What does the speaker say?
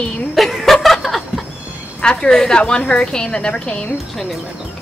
After that one hurricane that never came. Should I name my pumpkin?